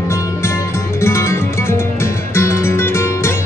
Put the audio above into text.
(no speech)